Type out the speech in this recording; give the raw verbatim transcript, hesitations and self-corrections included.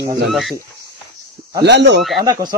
Lalo. Anda koso.